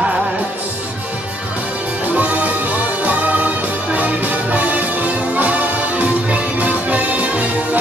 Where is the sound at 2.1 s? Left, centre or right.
Right.